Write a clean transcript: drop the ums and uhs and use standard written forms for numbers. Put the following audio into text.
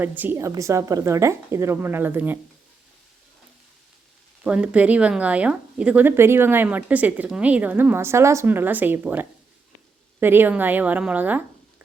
பஜ்ஜி அப்படி சாப்பிட்றதோட இது ரொம்ப நல்லதுங்க. இப்போ வந்து பெரிய வெங்காயம், இதுக்கு வந்து பெரிய வெங்காயம் மட்டும் சேர்த்துருக்குங்க. இதை வந்து மசாலா சுண்டலாக செய்ய போகிறேன். பெரிய வெங்காயம், வரமிளகா,